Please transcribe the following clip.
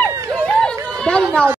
Belle Nord.